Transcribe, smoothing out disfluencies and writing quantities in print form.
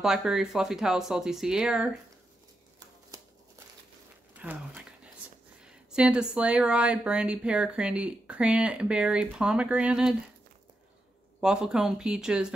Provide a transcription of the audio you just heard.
Blackberry Fluffy Towel Salty Sea Air. Oh my goodness. Santa Sleigh Ride, Brandy Pear, Cranberry Pomegranate, Waffle Cone Peaches,